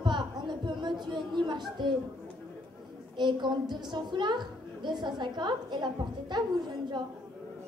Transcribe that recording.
Pas, on ne peut me tuer ni m'acheter. Et compte 200 foulards? 250 et la porte est à vous, jeunes gens.